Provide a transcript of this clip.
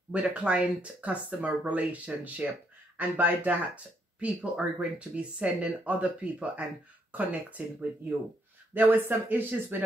with a client-customer relationship. And by that, people are going to be sending other people and connecting with you. There was some issues with